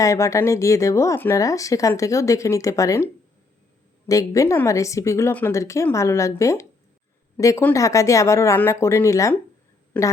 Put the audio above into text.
I বাটনে দিয়ে দেব, আপনারা সেখান থেকেও দেখে নিতে পারেন। দেখবেন আমার রেসিপিগুলো আপনাদেরকে ভালো লাগবে। দেখুন, ঢাকা দিয়ে আবারও রান্না করে নিলাম।